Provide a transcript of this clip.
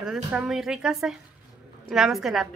Están muy ricas, Nada más que la